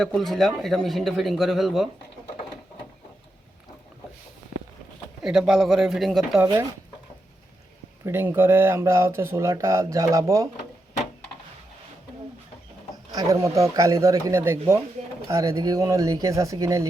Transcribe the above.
খুলছিলাম, এটা মেশিনটা ফিটিং করে ফেলবো। এটা ভালো করে ফিটিং করতে হবে। ফিটিং করে আমরা হচ্ছে চুলাটা জ্বালাবো, আগের মতো কালি ধরে কিনে দেখব, আর এদিকে কোনো লিকেজ আছে কিনা।